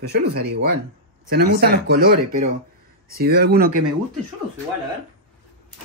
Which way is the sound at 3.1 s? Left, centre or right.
Right.